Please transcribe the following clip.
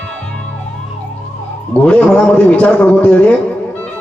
घोडे मनामध्ये विचार करत होते, अरे.